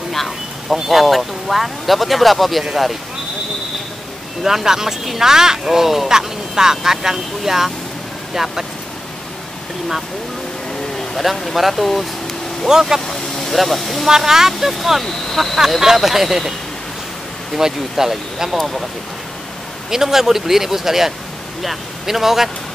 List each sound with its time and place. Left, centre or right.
0.1 s a sound: centre
0.8 s speech: centre
4.4 s speech: centre
11.5 s speech: centre
12.6 s speech: centre
13.0 s speech: centre
14.0 s speech: centre
15.6 s speech: centre
17.6 s speech: centre
19.9 s speech: centre